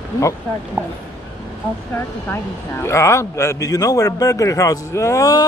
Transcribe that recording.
Oh. I'll start the guidance now. You know where Burger House is?